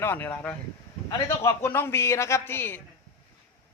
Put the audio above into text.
นอนขนาดนั้นอันนี้ต้องขอบคุณน้องบีนะครับที่